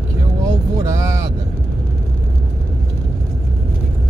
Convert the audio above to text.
Aqui é o Alvorada.